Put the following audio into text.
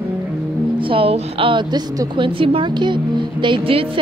So this is the Quincy Market. They did say.